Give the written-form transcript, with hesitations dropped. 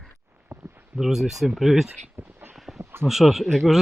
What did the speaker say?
Друзі, всім привіт. Ну що ж, як ви вже